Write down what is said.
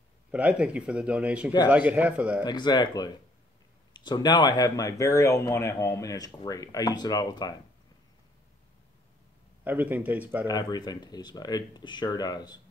But I thank you for the donation because I get half of that. Exactly. So now I have my very own one at home, and it's great. I use it all the time. Everything tastes better. Everything tastes better. It sure does.